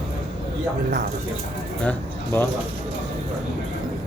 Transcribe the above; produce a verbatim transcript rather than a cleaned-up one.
ไม่ลาว ฮะบ่。